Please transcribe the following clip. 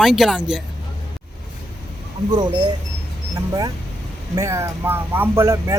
வாங்கிக்கலாம் இங்கே. அன்புறவுகளே, நம்ம மாம்பழ.